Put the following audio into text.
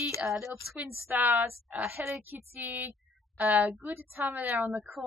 Little twin stars, Hello Kitty, Gudetama there on the corner.